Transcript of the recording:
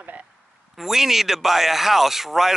We need to buy a house right.